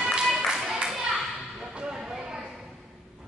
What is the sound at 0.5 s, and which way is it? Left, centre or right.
Clapping, centre.